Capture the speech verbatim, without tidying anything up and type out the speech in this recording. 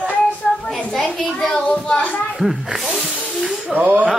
Jeg tager ikke helt derovre fra. Åh.